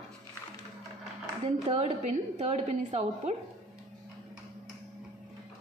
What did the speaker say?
Then third pin is the output.